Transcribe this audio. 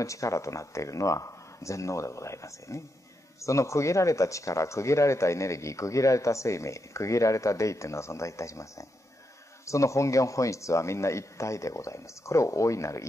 力となっているのは全能でございますよね。その区切られた力、区切られたエネルギー、区切られた生命、区切られた霊というのは存在いたしません。その本源本質はみんな一体でございます。これを大いなる。